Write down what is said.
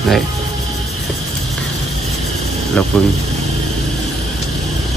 Đấy. Lộc vừng.